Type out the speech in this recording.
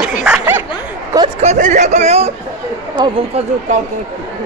Quantas coisas ele já comeu? Ó, vamos fazer o cálculo aqui.